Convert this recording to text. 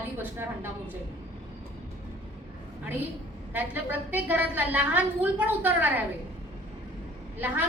बसणार हंडा मुरजाई आणि त्यातल्या प्रत्येक घरातला लहान मूल पण उतरणार यावेळी. लहान.